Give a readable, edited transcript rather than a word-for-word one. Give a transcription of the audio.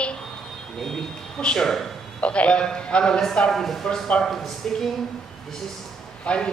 Maybe, for sure. Okay. Well, Anna, let's start with the first part of the speaking. This is finding.